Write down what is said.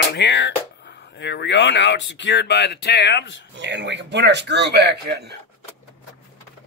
Down here. There we go. Now it's secured by the tabs, and we can put our screw back in.